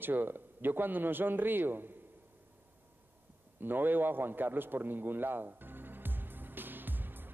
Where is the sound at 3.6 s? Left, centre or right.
Right.